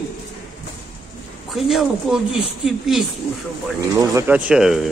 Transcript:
Хотя бы около 10 песен, чтобы они... Ну, закачаю.